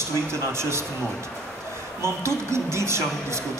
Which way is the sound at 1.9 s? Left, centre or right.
Right.